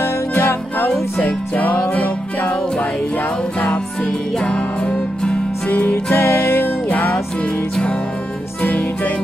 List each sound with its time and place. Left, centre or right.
0.3 s music: left
1.2 s music: left
5.7 s music: left
6.1 s music: left
6.9 s music: left
8.6 s music: left